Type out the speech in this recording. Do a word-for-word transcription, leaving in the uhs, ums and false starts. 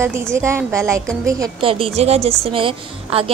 कर दीजिएगा and bell icon भी हिट कर दीजिएगा, जिससे मेरे आगे।